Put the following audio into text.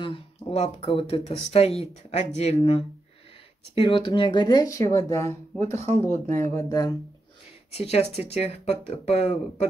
Лапка вот эта стоит отдельно. Теперь вот у меня горячая вода, вот и холодная вода. Сейчас эти.